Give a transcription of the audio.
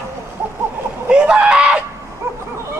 痛い。